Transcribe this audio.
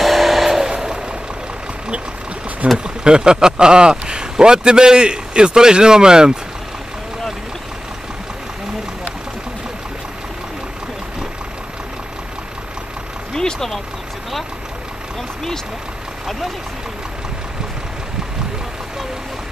Вот тебе і історичний момент. Смішно вам, хлопці, так? Вам смішно? А знаєш, як сирені?